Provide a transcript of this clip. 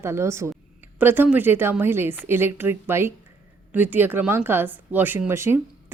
आलं असून प्रथम विजेत्या महिलेस इलेक्ट्रिक बाईक, द्वितीय क्रमांकास वॉशिंग मशीन.